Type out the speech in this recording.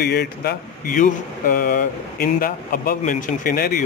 Create the U in the above mentioned scenario.